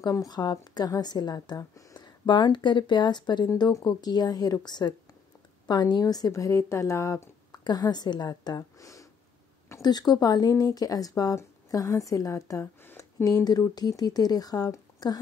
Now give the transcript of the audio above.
कम ख्वाब कहाँ से लाता। बांट कर प्यास परिंदों को किया है रुखसत, पानियों से भरे तालाब कहाँ से लाता। तुझको पा लेने के असबाब कहाँ से लाता। नींद रूठी थी तेरे ख्वाब कहाँ।